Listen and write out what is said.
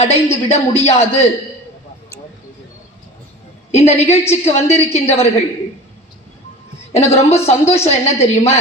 அடைந்து விட முடியாது. இந்த நிகழ்ச்சிக்கு வந்திருக்கின்றவர்கள், எனக்கு ரொம்ப சந்தோஷம் என்ன தெரியுமா?